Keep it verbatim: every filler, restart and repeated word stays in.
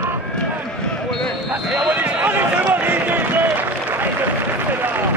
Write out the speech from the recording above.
Das ist aber nicht alles immer richtig!